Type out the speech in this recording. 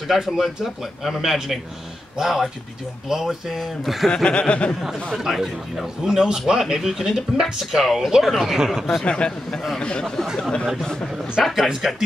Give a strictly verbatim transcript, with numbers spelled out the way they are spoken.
The guy from Led Zeppelin. I'm imagining, wow, I could be doing blow with him. Or I could, you know, who knows what? Maybe we could end up in Mexico. Lord only knows. You know? Um, that guy's got